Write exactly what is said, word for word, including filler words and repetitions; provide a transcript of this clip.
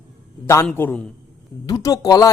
দান করুন। দুটো কলা।